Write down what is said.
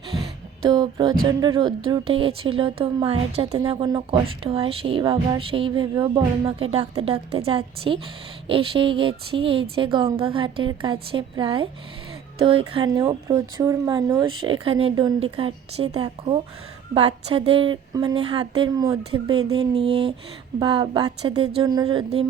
তো প্রচণ্ড রোদ্দুর উঠে গেছিলো, তো মায়ের যাতে না কোনো কষ্ট হয় সেই বাবার সেই ভেবেও বড় মাকে ডাকতে ডাকতে যাচ্ছি। এসেই গেছি এই যে গঙ্গাঘাটের কাছে প্রায়। তো এখানেও প্রচুর মানুষ এখানে ডন্ডি খাটছে। দেখো বাচ্চাদের মানে হাতের মধ্যে বেঁধে নিয়ে বা বাচ্চাদের জন্য যদি।